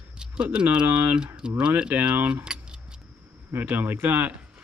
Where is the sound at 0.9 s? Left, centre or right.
Right.